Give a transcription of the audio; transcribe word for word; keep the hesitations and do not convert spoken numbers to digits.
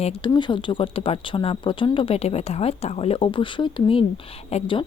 একদমই সহ্য করতে পারছো না, প্রচণ্ড পেটে ব্যথা হয়, তাহলে অবশ্যই তুমি একজন।